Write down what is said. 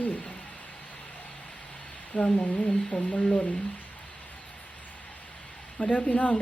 แต่ว่าหม่องนี้ผมมันหล่น มาเด้อพี่น้อง